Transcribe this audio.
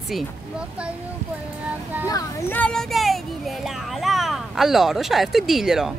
Sì. Bocca al lupo, No, non lo devi dire, Lala. A loro, certo, e diglielo.